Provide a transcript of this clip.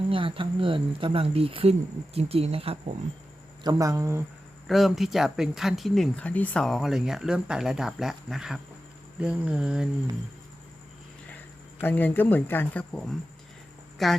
งานทั้งเงินกำลังดีขึ้นจริง ๆ นะครับผมกำลังเริ่มที่จะเป็นขั้นที่ 1 ขั้นที่ 2 อะไรเงี้ยเริ่มไต่ระดับแล้วนะครับ เรื่องเงิน การเงินก็เหมือนกันครับผม การ